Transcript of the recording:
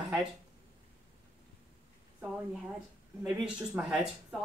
My head. It's all in your head. Maybe it's just my head. It's all